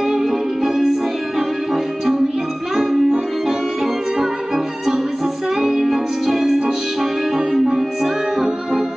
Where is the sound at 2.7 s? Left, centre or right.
Centre.